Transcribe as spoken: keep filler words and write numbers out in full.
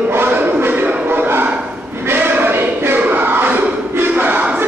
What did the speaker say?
ހޯދަން ނުކުމެއްޖެނަމަ ހޯދާ. ބޭރުވަނީ ކެރުނާ އަޒުމް ހިތްވަރާ.